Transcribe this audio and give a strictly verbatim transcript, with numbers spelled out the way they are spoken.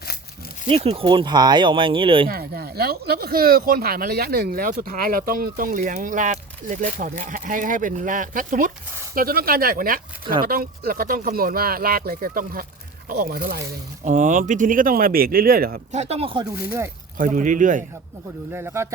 นี่คือโคนผายออกมาอย่างนี้เลย ใช่ใช่แล้วแล้วก็คือโคนผ่านมาระยะหนึ่งแล้วสุดท้ายเราต้องต้องเลี้ยงรากเล็กๆเขาเนี้ยให้ให้ให้เป็นรากถ้าสมมติเราจะต้องการใหญ่กว่านี้เราก็ต้องเราก็ต้องคำนวณว่ารากเล็กจะต้องเอาออกมาเท่าไหร่อะไรอย่างเงี้ย อ๋อวิธีนี้ก็ต้องมาเบรกเรื่อยๆเหรอครับ ใช่ต้องมาคอยดูเรื่อยๆ คอยดูเรื่อย ๆครับต้องคอยดูเรื่อยๆแล้วก็